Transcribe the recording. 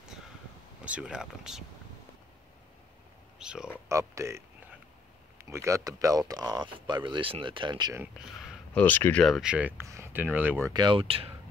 Let's see what happens. So, update. We got the belt off by releasing the tension. A little screwdriver trick didn't really work out.